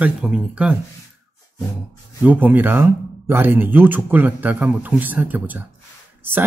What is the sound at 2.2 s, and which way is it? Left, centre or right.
Speech, centre.